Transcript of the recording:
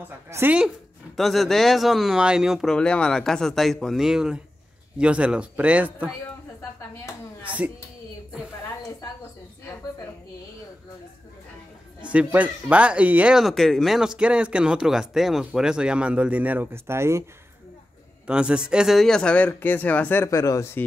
Sí, entonces de eso no hay ningún problema, la casa está disponible. Yo se los presto. Ahí vamos a estar también así, sí. Prepararles algo sencillo, pues, pero que ellos lo disfruten. Sí, pues, va, y ellos lo que menos quieren es que nosotros gastemos, por eso ya mandó el dinero que está ahí. Entonces, ese día saber qué se va a hacer, pero si.